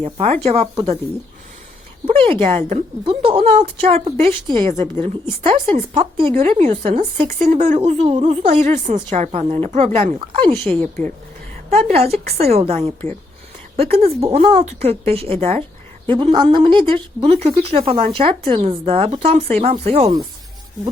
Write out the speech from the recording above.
Yapar. Cevap bu da değil. Buraya geldim. Bunu da 16 çarpı 5 diye yazabilirim. İsterseniz pat diye göremiyorsanız 80'i böyle uzun uzun ayırırsınız çarpanlarına. Problem yok. Aynı şeyi yapıyorum. Ben birazcık kısa yoldan yapıyorum. Bakınız bu 16 kök 5 eder. Ve bunun anlamı nedir? Bunu kök 3 ile falan çarptığınızda bu tam sayı mam sayı olmaz.